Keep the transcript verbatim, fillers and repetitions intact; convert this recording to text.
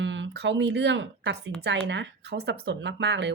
เขามีเรื่องตัดสินใจนะ เขาสับสนมากๆเลย